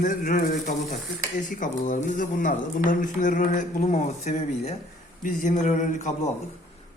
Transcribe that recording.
Röleli kablo taktık. Eski kablolarımız da bunlardı. Bunların üstünde röle bulunmaması sebebiyle biz yeni röleli kablo aldık.